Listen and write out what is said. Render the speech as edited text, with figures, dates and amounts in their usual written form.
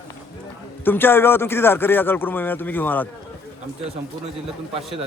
तुमच्या विभागातून किती धारकरी या गडकोट मोहिमेला तुम्ही घेऊन आलात? आमच्या संपूर्ण जिल्ह्यातून 500.